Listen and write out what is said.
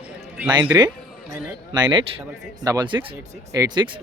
93 98 98 66 66 86.